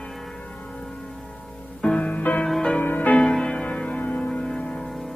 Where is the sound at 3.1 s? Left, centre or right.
Centre.